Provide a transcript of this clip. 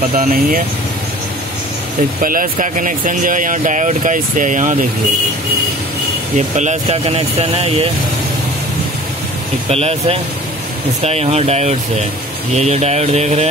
पता नहीं है। तो प्लस का कनेक्शन जो है यहाँ डायोड का इससे है। यहाँ देखिए ये प्लस का कनेक्शन है, ये प्लस है, इसका यहाँ डायोड से है। ये जो डायोड देख रहे हैं।